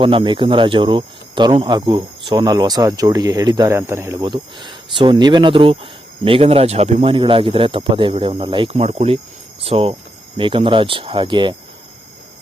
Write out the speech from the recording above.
ಮೇಘನರಾಜ್ ಅವರು ತರುಣ್ ಹಾಗೂ ಸೋನಲ್ ಹೊಸ ಜೋಡಿಗೆ ಹೇಳಿದ್ದಾರೆ ಅಂತಲೇ ಹೇಳ್ಬೋದು. ಸೊ ನೀವೇನಾದರೂ ಮೇಘನರಾಜ್ ಅಭಿಮಾನಿಗಳಾಗಿದ್ದರೆ ತಪ್ಪದೇ ವಿಡಿಯೋವನ್ನು ಲೈಕ್ ಮಾಡ್ಕೊಳ್ಳಿ. ಸೊ ಮೇಘನರಾಜ್ ಹಾಗೆ.